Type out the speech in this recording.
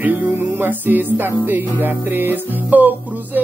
Numa sexta-feira 3, ou Cruzeiro.